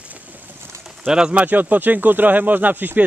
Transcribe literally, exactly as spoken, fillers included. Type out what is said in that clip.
Teraz macie odpoczynku, trochę można przyspieszyć.